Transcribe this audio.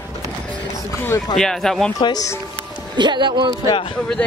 It's the cooler part. Yeah, is that one place? Yeah, that one place over there.